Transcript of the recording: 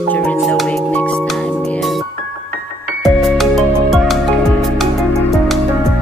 During the week next time, yeah.